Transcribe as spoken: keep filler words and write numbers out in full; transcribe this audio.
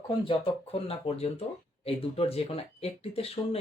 যতক্ষণ না পর্যন্ত এই দুটোর যে কোনো একটিতে শূন্য।